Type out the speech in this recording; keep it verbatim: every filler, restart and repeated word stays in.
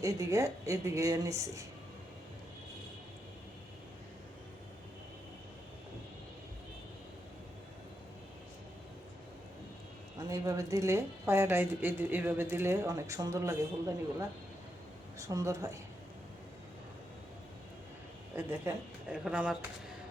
এদিকে এদিকে নিছি। মানে এইভাবে দিলে পায়াটা এইভাবে দিলে অনেক সুন্দর লাগে, ফুলদানিগুলা সুন্দর হয়। এই দেখেন এখন আমার।